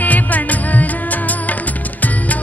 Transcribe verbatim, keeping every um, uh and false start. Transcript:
बंधन.